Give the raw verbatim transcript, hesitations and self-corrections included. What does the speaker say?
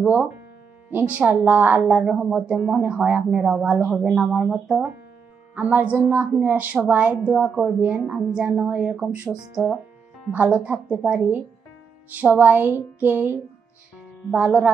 ইনশাল্লাহ আল্লাহর রহমতে মনে হয় আপনারাও ভালো হবেন আমার মতো। আমার জন্য আপনারা সবাই দোয়া করবেন, আমি যেন এরকম সুস্থ ভালো থাকতে পারি। সবাইকেই ভালো।